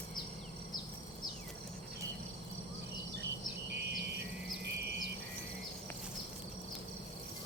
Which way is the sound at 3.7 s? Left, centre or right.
Right.